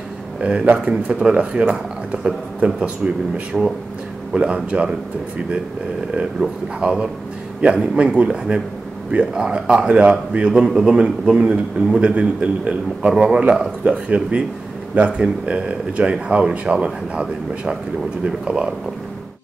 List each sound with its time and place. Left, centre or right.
0.4 s a man's voice: right
3.5 s speech: centre
4.3 s speech: right
6.8 s a man's voice: centre